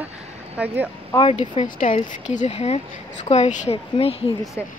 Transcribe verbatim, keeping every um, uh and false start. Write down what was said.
आगे और different styles की जो हैं स्क्वायर शेप में हील्स है।